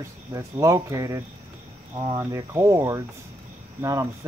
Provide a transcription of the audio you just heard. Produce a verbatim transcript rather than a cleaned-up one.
That's located on the Accords, not on the